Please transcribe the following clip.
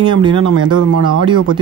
அப்படின்னா நம்ம எந்த விதமான ஆடியோ பற்றி